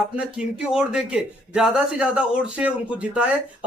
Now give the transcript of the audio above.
अपना कीमती वोट देके ज्यादा से ज्यादा वोट से उनको जिताए।